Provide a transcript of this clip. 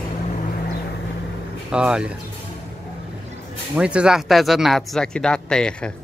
Olha, muitos artesanatos aqui da terra.